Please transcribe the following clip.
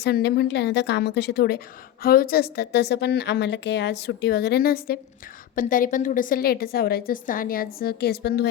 Sunday म्हटलं ना तर कामं कसे थोडे हळूच असतात. तसं पण आम्हाला काही आज सुट्टी वगैरे नसते, पण तरी पण थोडंसं लेटच आवरायचं असतं. आणि आज केस पण धुवायचे.